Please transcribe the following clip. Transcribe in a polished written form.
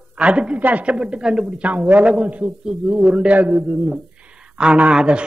அதுக்கு கஷ்டப்பட்டு கண்டுபிடிச்சான் உலகம் சுத்துது உருண்டையாகுதுன்னு. ஆனா அதை